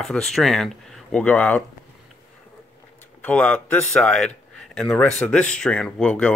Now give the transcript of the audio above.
Half of the strand will go out, pull out this side, and the rest of this strand will go